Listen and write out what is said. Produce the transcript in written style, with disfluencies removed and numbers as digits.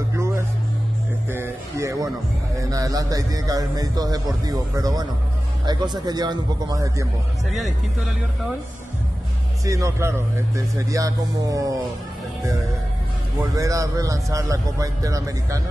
De clubes, y bueno, en adelante ahí tiene que haber méritos deportivos, pero bueno, hay cosas que llevan un poco más de tiempo. ¿Sería distinto de la Libertadores? Sí, no, claro, sería como volver a relanzar la Copa Interamericana.